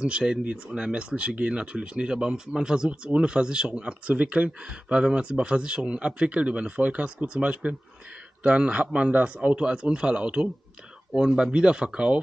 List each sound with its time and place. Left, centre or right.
0.0 s speech: centre
4.5 s speech: centre